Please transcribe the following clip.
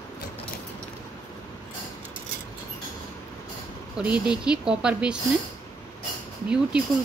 और ये देखिए कॉपर बेस में ब्यूटीफुल।